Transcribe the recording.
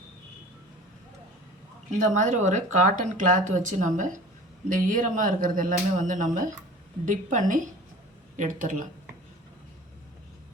இந்த மாதிரி ஒரு காட்டன் கிளாத் வச்சு நம்ம இந்த ஈரமாக இருக்கிறது எல்லாமே வந்து நம்ம டிப் பண்ணி எடுத்துடலாம்.